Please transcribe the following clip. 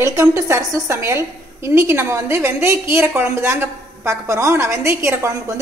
Welcome to Sarasu சமையல். இன்றைக்கி நம்ம வந்து வெந்தயக்கீரை குழம்பு தாங்க பார்க்க போகிறோம். நான் வெந்தயக்கீரை குழம்புக்கு வந்து